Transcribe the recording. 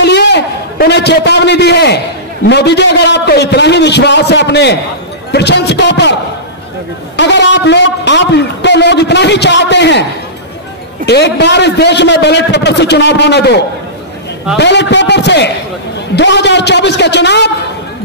लिए उन्हें चेतावनी दी है। मोदी जी, अगर आपको इतना ही विश्वास है अपने प्रशंसकों पर, अगर आपको लोग इतना ही चाहते हैं, एक बार इस देश में बैलेट पेपर से चुनाव होने दो। बैलेट पेपर से 2024 का चुनाव।